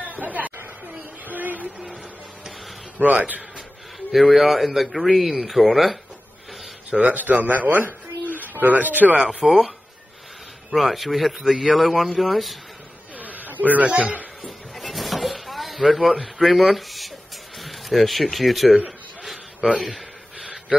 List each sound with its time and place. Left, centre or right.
0.1 s chatter: right
3.0 s a man's voice: right
4.1 s a man's voice: centre
6.9 s speech: right
7.2 s speech: right
9.2 s speech: right
10.7 s a man's voice: centre
11.3 s a man's voice: centre
12.0 s a man's voice: centre
13.2 s a man's voice: right
14.4 s a sound: centre
16.3 s a man's voice: centre